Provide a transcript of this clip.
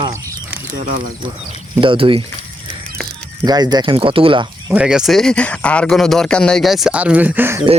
দাও ধুই। গাইস দেখেন কতগুলা হয়ে গেছে, আর কোনো দরকার নাই গাইস। আর।